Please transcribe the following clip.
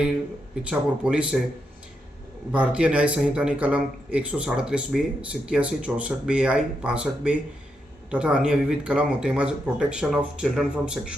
ઈચ્છાપોર પોલીસે ભારતીય ન્યાય સંહિતાની કલમ 137(2), 87, 64(2) આઈ, 65(2) તથા અન્ય વિવિધ કલમો તેમજ Protection of Children from Sexual